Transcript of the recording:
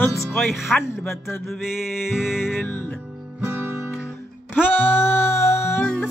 Ønsk hva i helvete du vil. Pølse!